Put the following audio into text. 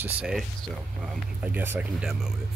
To say, so I guess I can demo it.